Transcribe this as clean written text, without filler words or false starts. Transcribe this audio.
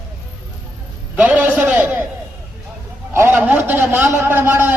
ಗೌರವಿಸದೆ, ಅವರ ಮೂರ್ತಿಗೆ ಮಾಲಾರ್ಪಣೆ ಮಾಡದೆ.